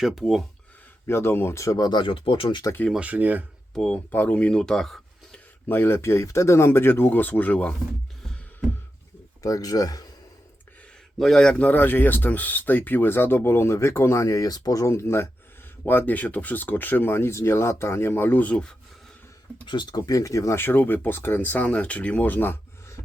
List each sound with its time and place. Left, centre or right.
0.0 s speech: centre
1.0 s speech: left
1.5 s speech: left
1.8 s speech: left
3.0 s speech: centre
3.8 s speech: centre
5.6 s speech: left
9.4 s speech: left
11.2 s speech: centre
19.6 s speech: left
20.0 s speech: left